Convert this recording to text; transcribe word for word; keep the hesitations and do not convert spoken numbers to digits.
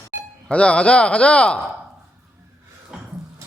가자, 가자, 가자.